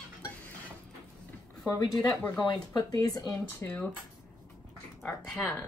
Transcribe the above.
Before we do that, we're going to put these into our pan.